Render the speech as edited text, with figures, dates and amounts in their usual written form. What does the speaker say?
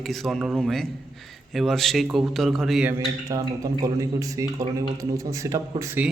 কিছু অন্য রুমে। এবার সেই কবুতর ঘরেই আমি একটা নতুন কলোনি করছি, কলোনি বলতে নতুন সেট আপ করছি।